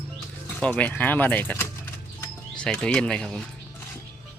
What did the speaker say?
พอไปหามาได้ก็ ใส่ตู้เย็นไว้ครับผม